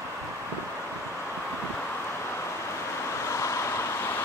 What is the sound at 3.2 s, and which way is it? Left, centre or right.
Vehicle, left.